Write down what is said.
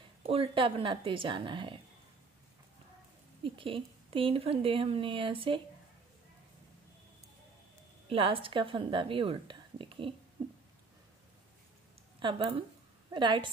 उल्टा बनाते जाना है। देखिए 3 फंदे हमने ऐसे, लास्ट का फंदा भी उल्टा। देखिए अब हम राइट।